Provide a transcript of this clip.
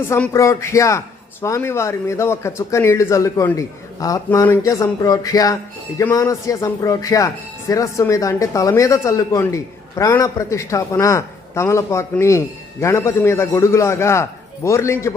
సంప్రోక్ష్య స్వామివారి మీద ఒక్క చుక్క నీళ్లు చల్లుకోండి. ఆత్మానంచ సంప్రోక్ష్య యజమానస్య సంప్రోక్ష్య శిరస్సు మీద అంటే తల మీద చల్లుకోండి. ప్రాణ ప్రతిష్టాపన తమలపాకుని గణపతి మీద గొడుగులాగా బోర్లించి.